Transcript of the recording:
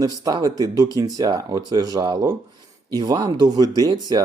Не вставити до кінця оце жало, і вам доведеться.